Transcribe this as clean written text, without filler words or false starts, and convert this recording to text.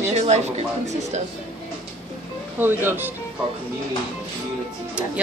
Does your life group consist of? Holy Ghost. Called community.